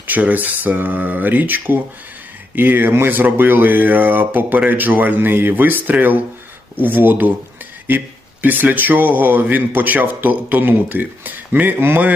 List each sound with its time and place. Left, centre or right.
0.1 s speech: right